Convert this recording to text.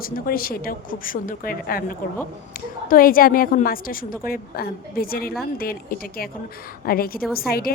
পছন্দ করি, সেটাও খুব সুন্দর করে রান্না করব। তো এই যে আমি এখন মাছটা সুন্দর করে ভেজে নিলাম, দেন এটাকে এখন রেখে দেবো সাইডে।